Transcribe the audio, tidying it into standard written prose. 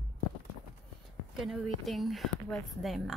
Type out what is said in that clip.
Gonna waiting with them.